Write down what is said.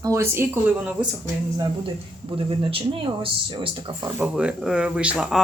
Ось, і коли воно висохло, я не знаю, буде видно чи ні, ось така фарба вийшла.